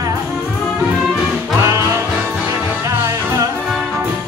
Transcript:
Well, Diamond.